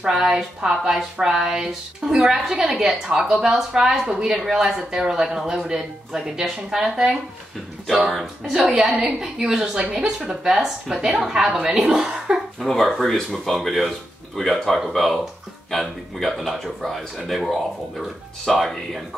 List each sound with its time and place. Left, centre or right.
0.0 s speech: centre
11.5 s a woman's voice: centre
12.5 s speech: centre